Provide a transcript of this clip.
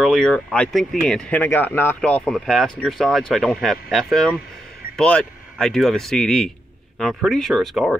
Earlier, I think the antenna got knocked off on the passenger side, so I don't have FM, but I do have a CD. And I'm pretty sure it's Garth.